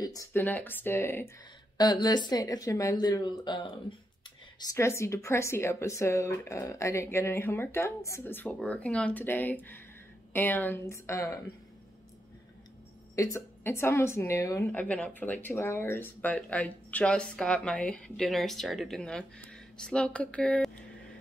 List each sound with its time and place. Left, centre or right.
0.0 s speech: centre
13.1 s a woman's voice: centre